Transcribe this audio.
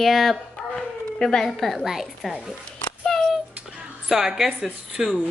Yep. We're about to put lights on it. Yay! So I guess it's two.